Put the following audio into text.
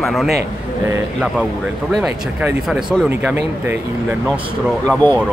Non è la paura, il problema è cercare di fare solo e unicamente il nostro lavoro.